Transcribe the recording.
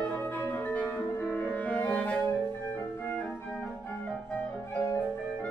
(no speech)